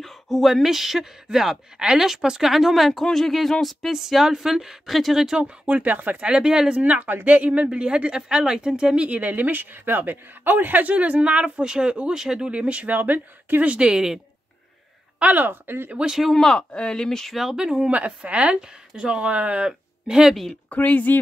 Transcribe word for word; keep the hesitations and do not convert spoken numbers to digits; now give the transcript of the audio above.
هو Mischverb. علاش؟ Parce que عندهم une conjugaison spéciale في ال Präteritum وال Perfekt. على بها لازم نعقل دائما بلي هاد الأفعال راهي تنتمي إلى les Mischverben. أول حاجة لازم نعرف واش واش هادو les Mischverben كيفاش دايرين. Alors واش هما les Mischverben؟ هما أفعال genre مهابيل، crazy.